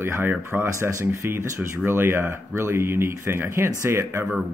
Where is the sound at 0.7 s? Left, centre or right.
Right.